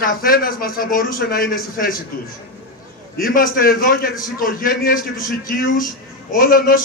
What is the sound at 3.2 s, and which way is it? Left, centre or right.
Speech, left.